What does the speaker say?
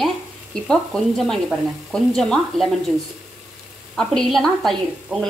இப்போ கொஞ்சமாக இங்கே பாருங்கள், கொஞ்சமாக லெமன் ஜூஸ், அப்படி இல்லைன்னா தயிர். உங்களுக்கு.